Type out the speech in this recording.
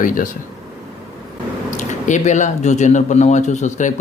આવી જશે. એ પહેલાં જો ચેનલ પર નવા છો, સબસ્ક્રાઈબ.